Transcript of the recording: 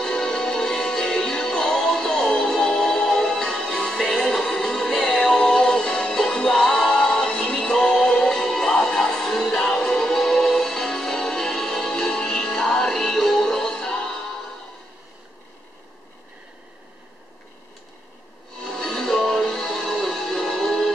越えてゆこうとも夢の船を僕は君と渡すだろう。怒りおろさ。